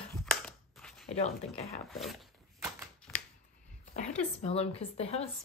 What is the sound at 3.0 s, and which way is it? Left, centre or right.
Shuffling cards, centre.